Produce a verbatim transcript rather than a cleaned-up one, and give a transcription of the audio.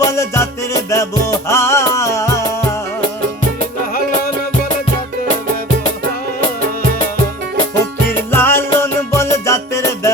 বলে জাতের ব্যবহার। লালন বলে জাতের ব্যবহার। ফকির লালন বলে জাতের।